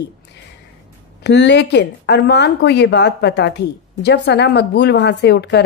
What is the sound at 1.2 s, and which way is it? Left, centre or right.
A woman's voice, left.